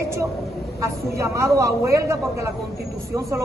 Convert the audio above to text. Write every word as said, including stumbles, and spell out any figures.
A su llamado a huelga, porque la Constitución se lo